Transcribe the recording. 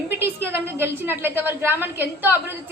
ఎంపీటీసీగా కనుక గెలిచినట్లయితే వారి గ్రామానికి ఎంతో అభివృద్ధి.